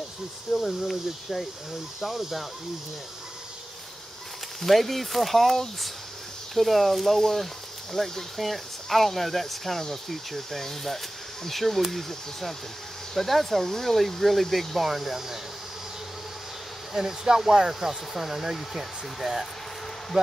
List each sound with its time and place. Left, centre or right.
0.6 s speech: centre
4.6 s speech: centre
14.9 s speech: centre
16.9 s speech: centre
17.7 s speech: centre